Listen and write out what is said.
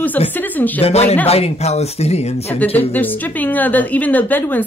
Of citizenship. They're not inviting Palestinians. Yeah, they're stripping even the Bedouins.